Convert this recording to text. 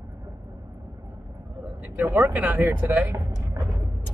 I think they're working out here today.